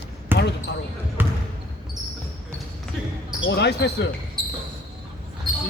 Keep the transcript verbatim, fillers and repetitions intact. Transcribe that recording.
바로 줘, 바로. 오, 나이스 패스.